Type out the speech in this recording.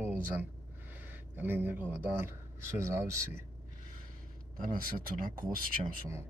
Grozan, ili njegov dan, sve zavisi. Danas, eto, onako osjećam se ono.